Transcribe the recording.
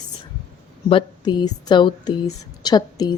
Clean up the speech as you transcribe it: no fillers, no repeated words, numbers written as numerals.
32, 34, 36.